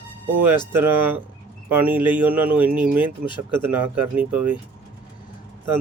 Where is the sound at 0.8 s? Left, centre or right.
Centre.